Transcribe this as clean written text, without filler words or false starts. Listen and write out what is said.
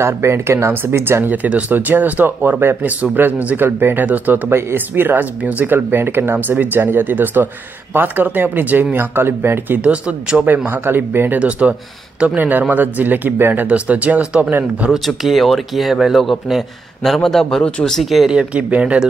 Band के नाम से भी जानी जाती है दोस्तों। जी हाँ दोस्तों, और भाई अपनी सुब्रज म्यूजिकल बैंड है दोस्तों, तो भाई एसवी राज म्यूजिकल बैंड के नाम से भी जानी जाती है दोस्तों। बात करते हैं अपनी जय महाकाली बैंड की दोस्तों। जो भाई महाकाली बैंड है दोस्तों, तो अपने नर्मदा जिले की बैंड है दोस्तों। जी हाँ दोस्तों, अपने भरूच की और की है भाई लोग, अपने नर्मदा भरूच उसी के एरिया की बैंड है।